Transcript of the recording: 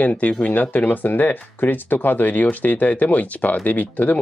円っていう風になっておりますんで、クレジットカードで利用していただいても 1%、デビットでも